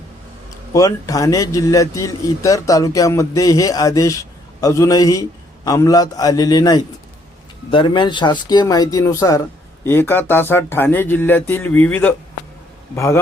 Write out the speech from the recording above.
पण ठाणे जिल्ह्यातील इतर तालुक्यामध्ये हे आदेश अजूनही अंमलात आलेले नाहीत. दरम्यान, शासकीय माहितीनुसार एका तासात ठाणे जिल्ह्यातील विविध भागां.